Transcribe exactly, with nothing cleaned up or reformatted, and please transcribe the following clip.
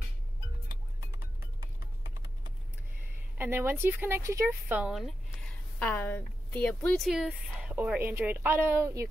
And then once you've connected your phone uh, via Bluetooth or Android Auto, you